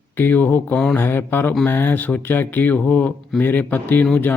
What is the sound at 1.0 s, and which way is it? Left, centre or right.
Speech, left.